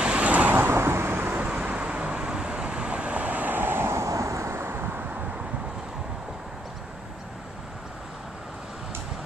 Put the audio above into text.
(no speech)